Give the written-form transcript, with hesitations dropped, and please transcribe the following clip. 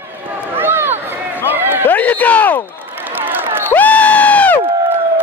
There you go! Woo!